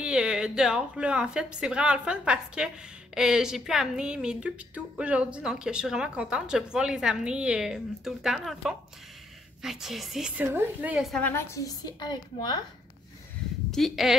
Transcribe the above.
Dehors, là, en fait. Puis c'est vraiment le fun parce que j'ai pu amener mes deux pitous aujourd'hui. Donc, je suis vraiment contente. Je vais pouvoir les amener tout le temps, dans le fond. Fait que c'est ça. Là, il y a Savannah qui est ici avec moi. Puis,